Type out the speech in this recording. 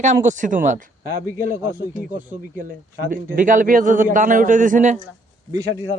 কাম করছি তোমার। হ্যাঁ, বিকেলে করছো কি করছো বিকেলে? বিকালে পেঁয়াজ দানা উঠে দিছি না। 20।